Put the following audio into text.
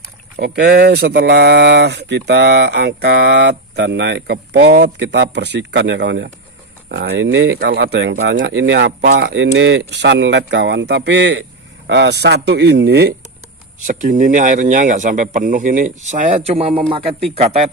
Oke, setelah kita angkat dan naik ke pot, kita bersihkan ya kawan ya. Nah, ini kalau ada yang tanya ini apa, ini sunlight kawan. Tapi satu ini segini nih airnya nggak sampai penuh ini, saya cuma memakai 3 tetes.